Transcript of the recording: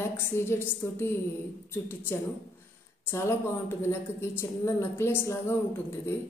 Black సీజెట్స్ తోటి చుట్టించాను. చాలా బాగుంటుంది. నెక్కి చిన్న నెక్లెస్ లాగా ఉంటుంది ఇది.